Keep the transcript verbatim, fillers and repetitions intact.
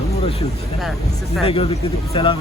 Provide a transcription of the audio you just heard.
Uğraşıyoruz işte. Süper, süper. Sizi de gördük dedik bir selam.